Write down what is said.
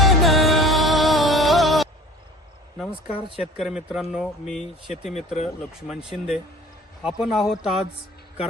नमस्कार शेतकरी मित्रांनो, मी शेतीमित्र लक्ष्मण शिंदे. आपण आहोत आज.